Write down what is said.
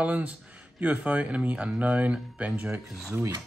Islands, UFO, Enemy Unknown, Banjo-Kazooie.